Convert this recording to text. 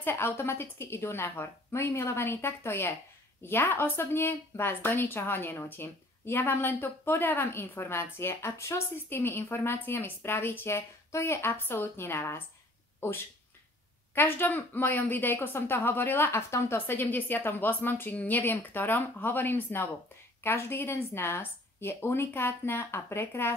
Automaticky idú nahor. Moji milovaní, tak to je. Ja osobne vás do ničoho nenútim. Ja vám len tu podávam informácie a čo si s tými informáciami spravíte, to je absolútne na vás. Už v každom mojom videjku som to hovorila a v tomto 78., či neviem ktorom, hovorím znovu. Každý jeden z nás je unikátna a prekrásna.